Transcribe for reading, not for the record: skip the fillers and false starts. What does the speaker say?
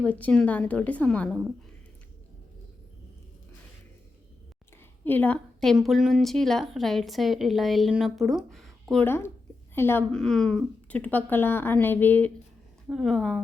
వచ్చిన దానితోటి సమానము. ఇలా టెంపుల్ నుంచి ఇలా రైట్ సైడ్ ఇలా వెళ్ళినప్పుడు కూడా ఇలా చుట్టుపక్కల అనేవి.